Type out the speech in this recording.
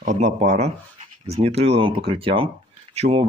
Одна пара з нітриловим покриттям. Чому?